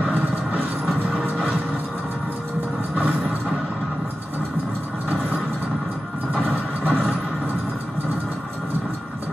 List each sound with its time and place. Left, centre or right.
6.8 s vehicle: left